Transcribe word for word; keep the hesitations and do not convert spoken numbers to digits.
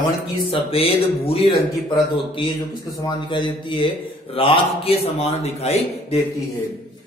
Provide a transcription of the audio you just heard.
लवण की सफेद भूरी रंग की परत होती है जो किसके समान दिखाई देती है? राख के समान दिखाई देती है।